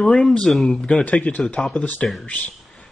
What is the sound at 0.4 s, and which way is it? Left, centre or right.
Speech, centre.